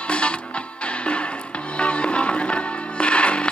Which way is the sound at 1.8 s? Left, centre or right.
Left.